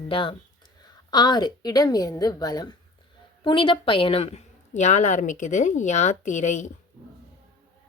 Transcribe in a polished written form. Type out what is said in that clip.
6. இடமிருந்து வலம். புனித பயணம் யாழ் ஆரம்பிக்குது, யாத்திரை.